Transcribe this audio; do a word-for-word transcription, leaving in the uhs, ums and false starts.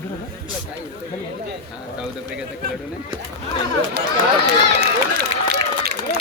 हा, साऊथ आफ्रिकेचा खेळाडू नाही.